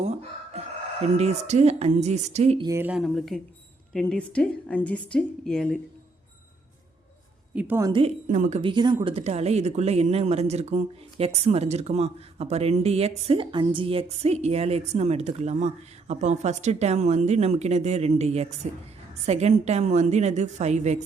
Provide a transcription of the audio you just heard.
2:5:7 நம்மளுக்கு 2:5:7. இப்போ வந்து நமக்கு விகிதம் கொடுத்துட்டாலே இதுக்குள்ளே என்ன மறைஞ்சிருக்கும்? எக்ஸ் மறைஞ்சிருக்குமா? அப்போ 2 x, 5 x, 7 X நம்ம எடுத்துக்கலாமா? அப்போ ஃபஸ்ட்டு டேர்ம் வந்து நமக்கு என்னது? 2 x. Second term வந்து என்னது? 5 எக்ஸ்.